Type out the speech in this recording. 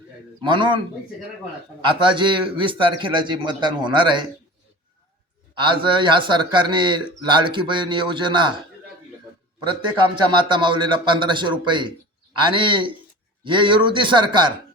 म्हणून आता जे 20 तारखेला जे मतदान होणार आहे, आज ह्या सरकारने लाडकी बहीण योजना प्रत्येक आमच्या माता माऊलीला 1500 रुपये आणि हे विरोधी सरकार.